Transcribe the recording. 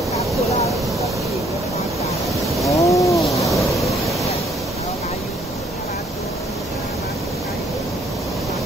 Oh.